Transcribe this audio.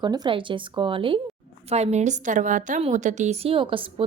Fry చేసుకోవాలి. 5 minutes తర్వాత మూత తీసి ఒక స్పూన్.